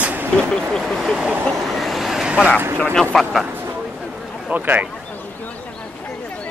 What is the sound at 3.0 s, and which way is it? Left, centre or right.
Speech, centre.